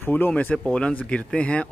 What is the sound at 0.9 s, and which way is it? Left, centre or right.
Speech, left.